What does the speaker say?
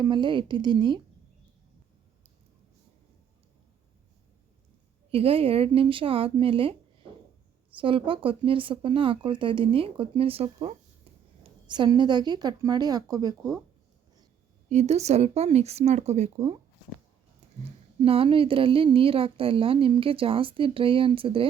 ಫ್ಲೇಮಲ್ಲೇ ಇಟ್ಟಿದ್ದೀನಿ. ಈಗ 2 ನಿಮಿಷ ಆದಮೇಲೆ ಸ್ವಲ್ಪ ಕೊತ್ತಂಬರಿ ಸೊಪ್ಪನ್ನು ಹಾಕ್ಕೊಳ್ತಾ ಇದ್ದೀನಿ. ಕೊತ್ತಂಬರಿ ಸೊಪ್ಪು ಸಣ್ಣದಾಗಿ ಕಟ್ ಮಾಡಿ ಹಾಕ್ಕೋಬೇಕು. ಇದು ಸ್ವಲ್ಪ ಮಿಕ್ಸ್ ಮಾಡ್ಕೋಬೇಕು. ನಾನು ಇದರಲ್ಲಿ ನೀರು ಹಾಕ್ತಾಯಿಲ್ಲ. ನಿಮಗೆ ಜಾಸ್ತಿ ಡ್ರೈ ಅನಿಸಿದ್ರೆ.